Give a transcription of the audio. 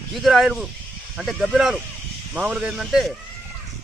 ఈగిరాయలు అంటే గబ్బిలాలు మామూలుగా ఏంటంటే.